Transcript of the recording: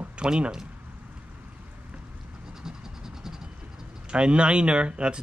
29. A niner, that's